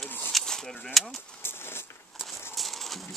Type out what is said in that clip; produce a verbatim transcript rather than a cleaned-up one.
Set her down.